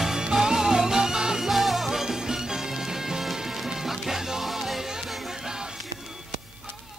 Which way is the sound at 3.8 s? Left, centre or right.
Centre.